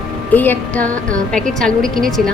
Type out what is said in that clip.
এই একটা প্যাকেট ঝালমুড়ি কিনেছিলাম।